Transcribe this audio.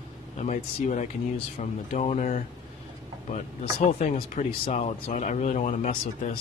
I might see what I can use from the donor, but this whole thing is pretty solid, so I really don't want to mess with this.